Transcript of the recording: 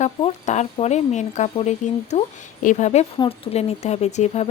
কাপড়, তারপরে মেন কাপড়ে কিন্তু এভাবে ফোঁড় তুলে নিতে হবে। যেভাবে।